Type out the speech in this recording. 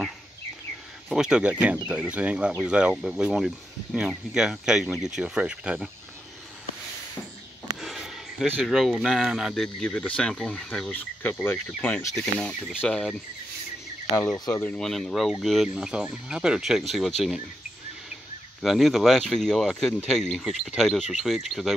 But we still got canned potatoes. It ain't like we was out, but we wanted, you know, you got to occasionally get you a fresh potato. This is roll 9. I did give it a sample. There was a couple extra plants sticking out to the side. Out a little further and went in the roll good, and I thought, I better check and see what's in it. Because I knew the last video I couldn't tell you which potatoes was which because they